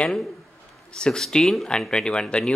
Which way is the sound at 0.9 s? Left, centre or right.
Centre.